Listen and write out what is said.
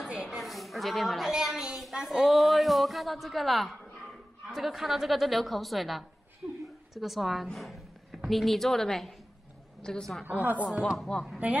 二姐店回来。哦呦，看到这个了，这个看到这个就流口水了。这个酸，你做的没？这个酸，哇哇哇哇！等一下。